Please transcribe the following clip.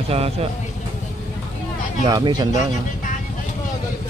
Sasa. Dami, 100.